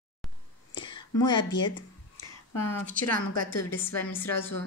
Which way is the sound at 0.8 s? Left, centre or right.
Centre.